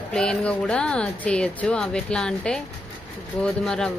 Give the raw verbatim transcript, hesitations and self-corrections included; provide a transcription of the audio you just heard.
ప్లెయిన్గా కూడా చేయొచ్చు. అవి ఎట్లా అంటే గోధుమ రవ్వ.